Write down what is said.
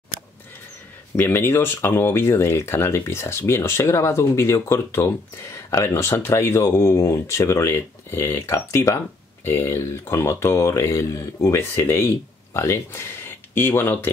Bienvenidos a un nuevo vídeo del canal de piezas. Bien, os he grabado un vídeo corto. A ver, nos han traído un Chevrolet Captiva, con motor el VCDI, ¿vale? Y bueno,